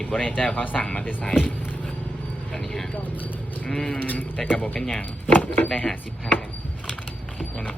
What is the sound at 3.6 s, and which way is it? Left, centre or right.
Speech, centre.